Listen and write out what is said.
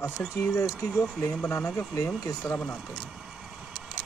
असल चीज़ है इसकी जो फ्लेम बनाना, के फ्लेम किस तरह बनाते हैं।